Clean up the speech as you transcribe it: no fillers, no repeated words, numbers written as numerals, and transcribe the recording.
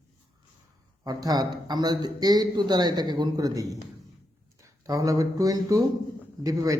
অর্থাৎ আমরা যদি এই টু দ্বারা এটাকে গুণ করে দিই, তাহলে হবে two into dp by.